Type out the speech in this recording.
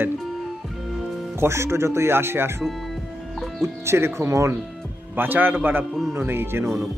কষ্ট যতই আসে আসুক, উচ্চে রেখো মন, বাঁচার বাড়া পুণ্য নেই যেন।